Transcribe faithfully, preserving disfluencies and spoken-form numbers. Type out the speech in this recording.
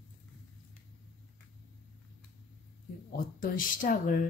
어떤 시작을.